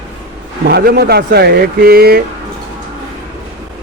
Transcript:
माझं मत असं आहे की.